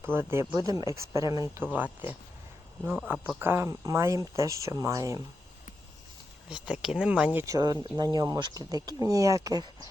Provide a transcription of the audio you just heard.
Плоди. Будемо експериментувати. Ну, а поки маємо те, що маємо. Ось такі, нема нічого на ньому, шкідників ніяких.